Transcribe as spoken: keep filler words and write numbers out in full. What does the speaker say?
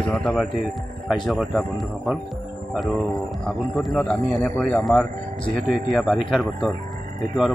জনতা পাৰ্টীৰ কাৰ্যকৰ্তা বন্ধুসকল, আৰু আগন্তুক দিনত আমি এনেকৈ আমাৰ যিহেতু এতিয়া বাৰিষাৰ বতৰ, সেইটো আৰু।